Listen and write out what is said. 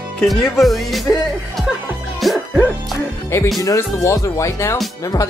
Can you believe it? Avery, did you notice the walls are white now? Remember how